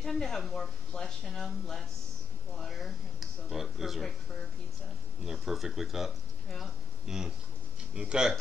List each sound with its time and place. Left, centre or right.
0.0 s speech: centre
2.8 s speech: centre
5.2 s speech: centre
7.9 s speech: centre